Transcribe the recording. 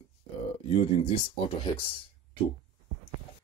Using this AutoHex tool.